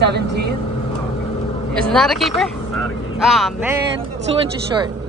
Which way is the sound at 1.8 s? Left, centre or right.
Centre.